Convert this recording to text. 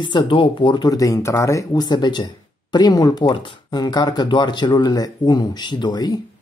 Există două porturi de intrare USB-C. Primul port încarcă doar celulele 1 și 2.